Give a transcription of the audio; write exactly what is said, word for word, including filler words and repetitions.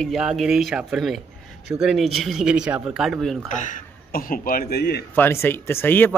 जा गिरी शापर में, शुक्र है नीचे भी नहीं गिरी शापर। काट भी खा। पानी सही है। पानी सही तो सही है।